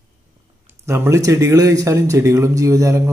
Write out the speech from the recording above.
നമ്മൾ ചെടികൾ കഴിച്ചാലും ചെടികളും ജീവജാലങ്ങളാണ്.